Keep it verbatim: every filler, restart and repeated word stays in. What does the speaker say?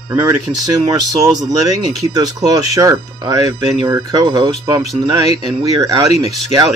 Remember to consume more souls than living and keep those claws sharp. I have been your co-host, Bumps in the Night, and we are Outie McScouty.